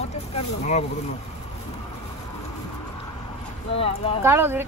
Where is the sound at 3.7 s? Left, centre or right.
Left.